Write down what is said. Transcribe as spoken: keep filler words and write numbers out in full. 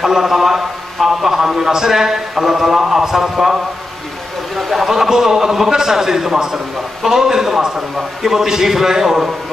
अल्लाह ताला आपका हामी नासिर है। अल्लाह ताला आप सबका अबू अबू बकर साहब से इल्तमास करूँगा, बहुत इल्तमास करूँगा कि वो तशरीफ़ लाए और।